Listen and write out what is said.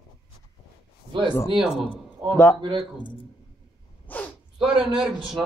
Gle, snimamo, ono, kako bi rekao, stvar je energična.